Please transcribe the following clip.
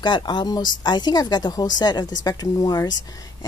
Got almost, I think I've got the whole set of the Spectrum Noirs.